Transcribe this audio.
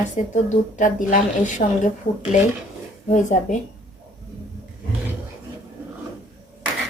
আছে। তো দুধটা দিলাম, এর সঙ্গে ফুটলেই হয়ে যাবে।